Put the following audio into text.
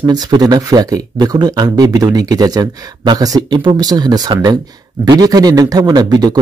फैदोंना फैयाखै बेखौनो आं बे भिडिअनि गेजेरजों माखासे इनफरमेसन होनो सानदों। बेनिखायनो नोंथांमोना भिडिअखौ।